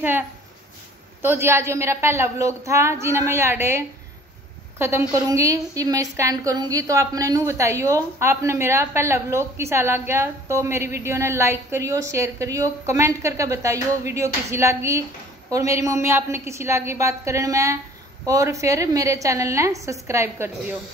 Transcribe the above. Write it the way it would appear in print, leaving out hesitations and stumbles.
है। तो जी आज यो मेरा पहला व्लॉग था जी ना मैं याड़े ख़त्म करूँगी, ये मैं इसका एंड करूँगी। तो आप मन्ने नू बताइयो आपने मेरा पहला व्लॉग किसा लग गया। तो मेरी वीडियो ने लाइक करियो, शेयर करियो, कमेंट करके बताइयो वीडियो किसी लागी और मेरी मम्मी आपने किसी लागी बात करण में, और फिर मेरे चैनल ने सब्सक्राइब कर दियो।